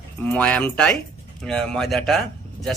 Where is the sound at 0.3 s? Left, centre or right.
Centre.